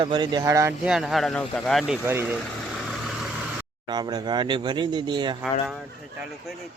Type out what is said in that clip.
ભરી દે. 8:30 થયા ને 9:30 તક ગાડી ભરી દે. આપણે ગાડી ભરી દીધી, 8:30 ચાલુ કરી.